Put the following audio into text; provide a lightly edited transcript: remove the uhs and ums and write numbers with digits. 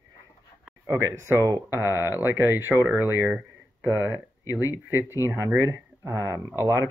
Okay, so like I showed earlier, the Elite 1500, a lot of